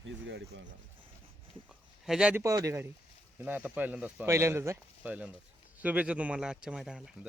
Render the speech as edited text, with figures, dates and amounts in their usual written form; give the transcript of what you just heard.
हीच गाडी पाहणार. ह्याच्या आधी पळवली गाडी? नाही, आता पहिल्यांदाच पाहणार. पहिल्यांदाच आहे. पहिल्यांदाच. शुभेच्छा तुम्हाला आजच्या मैदानाला.